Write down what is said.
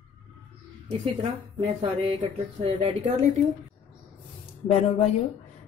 इसी तरह मैं सारे कटलेट्स रेडी कर लेती हूँ। बहनों और भाइयों,